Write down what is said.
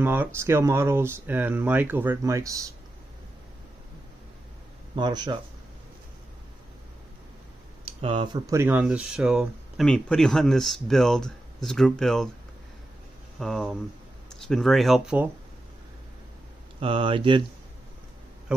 Scale Models and Mike over at Mike's Model Shop for putting on this show. I mean, putting on this build, this group build. It's been very helpful. I